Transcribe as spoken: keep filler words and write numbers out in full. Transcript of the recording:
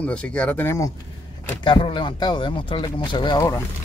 Así que ahora tenemos el carro levantado. Déjame mostrarle cómo se ve ahora.